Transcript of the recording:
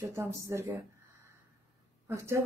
Жатам сиздерге. Октябрь.